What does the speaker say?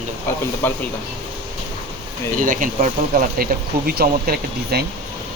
পার্পলটা, পার্পলটা। এই যে দেখেন পার্পল কালারটা, এটা খুবই চমৎকার একটা ডিজাইন।